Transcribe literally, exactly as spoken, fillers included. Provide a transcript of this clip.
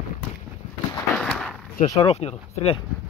У тебя шаров нету. Стреляй.